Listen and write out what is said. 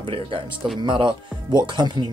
Video games. Doesn't matter what company